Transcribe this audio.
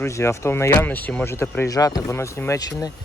Друзі, авто в наявності, можете приїжджати, воно з Німеччини.